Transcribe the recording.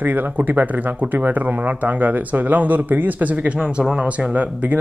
இதெல்லாம் குட்டி பேட்டரி தான். குட்டி பேட்டரி ரொம்ப நாள் தாங்காது. ஸோ இதெல்லாம் வந்து ஒரு பெரிய ஸ்பெசிஃபிகேஷன் நம்ம சொல்லணும்னு அவசியம் இல்லை. பிகினர்.